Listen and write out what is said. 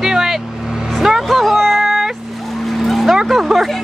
Do it. Snorkel horse! Snorkel horse.